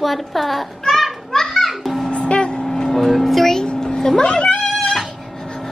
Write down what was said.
Water park. Run, run. Let's go. 3. Come on.